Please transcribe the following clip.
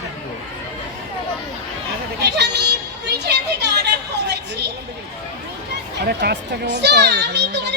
এটা আমি ব্রিটেন থেকে অর্ডার করেছি। আরে কাছ থেকে বলতে হবে। আমি তোমাদের।